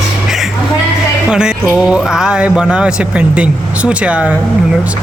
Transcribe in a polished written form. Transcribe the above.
અને તો આ એ બનાવે છે પેન્ટિંગ. શું છે આ?